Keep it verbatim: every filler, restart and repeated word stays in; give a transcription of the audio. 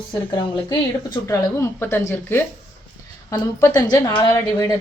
இருக்கிறவங்களுக்கு இடுப்பு சுற்றளவு முப்பத்தஞ்சு இருக்குது. அந்த முப்பத்தஞ்சை நாலால் டிவைடட்.